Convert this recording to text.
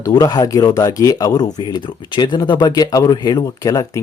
ದೂರ ಆಗಿರೋದಾಗಿ ಅವರು ಹೇಳಿದರು. ವಿಚ್ಛೇದನದ ಬಗ್ಗೆ ಅವರು ಹೇಳುವ ಕೆಲ.